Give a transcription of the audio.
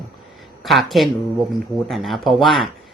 Kraken หรือ Robinhood นะ เพราะว่า